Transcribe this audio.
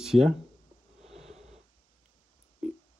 Here.